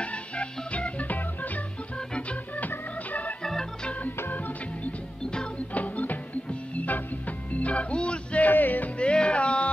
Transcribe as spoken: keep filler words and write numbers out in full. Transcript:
Who say in their heart.